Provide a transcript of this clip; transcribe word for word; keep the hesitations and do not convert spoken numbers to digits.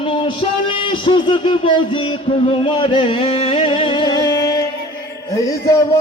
মানুষ সুযোগ বুঝি খুব মারে। এই।